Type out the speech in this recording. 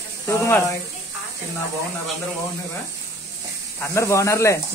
శివకుమార్. చిన్న బాగున్నారు, అందరూ బాగున్నారా? అందరు బాగున్నారులే.